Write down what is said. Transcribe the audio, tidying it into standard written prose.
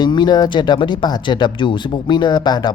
1 มีนา 7 ดับมาที่ 8 7 ดับอยู่ 16 มีนา 8 ดับ